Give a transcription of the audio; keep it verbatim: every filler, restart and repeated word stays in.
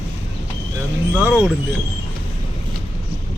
എന്താ റോഡിന്റെ?